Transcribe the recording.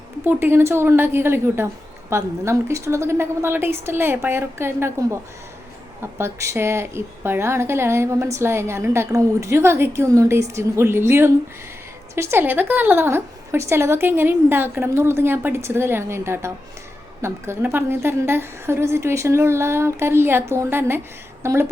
പൂട്ടി ഇങ്ങനെ ചോറുണ്ടാക്കി കളിക്കും കേട്ടോ. അപ്പം അന്ന് നമുക്ക് ഇഷ്ടമുള്ളതൊക്കെ ഉണ്ടാക്കുമ്പോൾ നല്ല ടേസ്റ്റല്ലേ പയറൊക്കെ ഉണ്ടാക്കുമ്പോൾ. പക്ഷേ ഇപ്പോഴാണ് കല്യാണം കഴിഞ്ഞപ്പോൾ മനസ്സിലായത് ഞാൻ ഉണ്ടാക്കണ ഒരു വകയ്ക്കൊന്നും ടേസ്റ്റിന് കൊള്ളില്ലയെന്ന്. പക്ഷെ ചിലതൊക്കെ നല്ലതാണ്. പക്ഷെ ചിലതൊക്കെ എങ്ങനെ ഉണ്ടാക്കണം എന്നുള്ളത് ഞാൻ പഠിച്ചത് കല്യാണം കഴിഞ്ഞിട്ടാട്ടോ. നമുക്കങ്ങനെ പറഞ്ഞു തരേണ്ട ഒരു സിറ്റുവേഷനിലുള്ള ആൾക്കാരില്ലാത്തതുകൊണ്ട് തന്നെ നമ്മൾ.